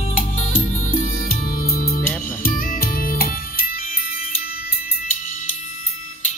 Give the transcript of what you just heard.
Chép này.